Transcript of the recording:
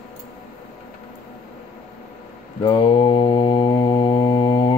No.